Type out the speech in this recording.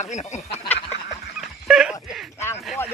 พี่น้อง ล้างคอ